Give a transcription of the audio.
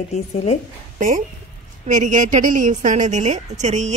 വെറൈറ്റീസിൽ variegated leaves ആണ് ഇതിൽ. ചെറിയ.